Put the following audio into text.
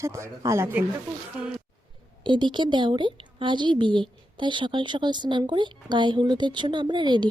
সাথে আলাপ হলো। এদিকে দেওরের আজই বিয়ে, তাই সকাল সকাল স্নান করে গায়ে হলুদের জন্য আমরা রেডি।